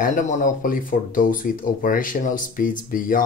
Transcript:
and a monopoly for those with operational speeds beyond